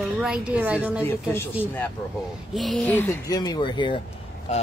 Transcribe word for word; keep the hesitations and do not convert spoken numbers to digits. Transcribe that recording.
Right there, I don't know if you can see. Snapper hole. Yeah. Keith and Jimmy were here.